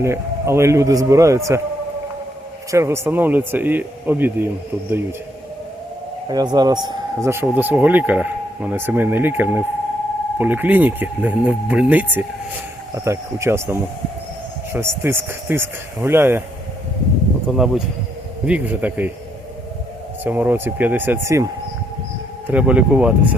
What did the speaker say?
Але люди збираються, в чергу становляться і обіди їм тут дають. А я зараз зайшов до свого лікаря. У мене сімейний лікар не в поліклініці, не в больниці, а так, у частному. Щось тиск гуляє. Ну, то, мабуть, вік вже такий. В цьому році 57. Треба лікуватися.